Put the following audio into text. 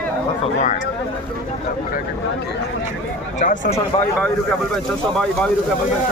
422, 22 રૂપિયા બોલભાઈ, 622, 22 રૂપિયા બોલભાઈ.